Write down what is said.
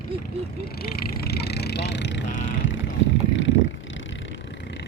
กล้อง3 2